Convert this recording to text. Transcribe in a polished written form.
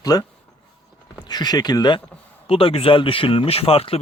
Şu şekilde. Bu da güzel düşünülmüş. Farklı.